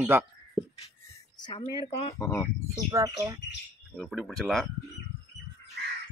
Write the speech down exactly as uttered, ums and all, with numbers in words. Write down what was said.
தான். செம்மையாக இருக்கும், சூப்பராக இருக்கும். ஒரு பிடி பிடிச்சிடலாம்.